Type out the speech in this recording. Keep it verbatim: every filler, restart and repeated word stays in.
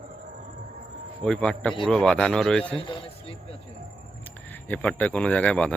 ওই পাড়টা পুরো বাঁধানো রয়েছে, এ পাড়টায় কোনো জায়গায় বাঁধানো।